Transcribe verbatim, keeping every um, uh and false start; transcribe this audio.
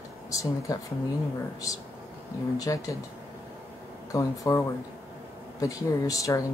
Seeing the cup from the universe. You rejected going forward. But here you're starting.